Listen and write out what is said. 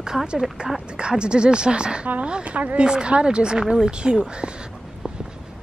Cottages. These cottages are really cute.